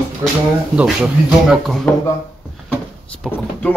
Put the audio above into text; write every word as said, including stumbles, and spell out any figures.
Pokażemy Dobrze. widzom, jak to wygląda. Spoko. Tu.